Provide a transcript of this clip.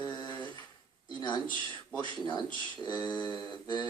İnanç, boş inanç ve